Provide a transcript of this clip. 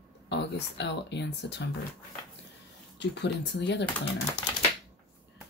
August out and September to put into the other planner.